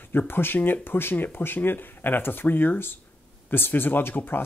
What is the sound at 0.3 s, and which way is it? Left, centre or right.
Speech, left.